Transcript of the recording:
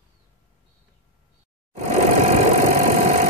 (no speech)